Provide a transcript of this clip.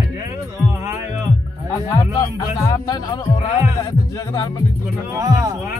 Jeegada Ohio. Asxaabtan anu oraaliga inta jeegada halma. Columbus waa.